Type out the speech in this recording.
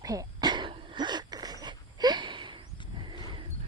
แพะ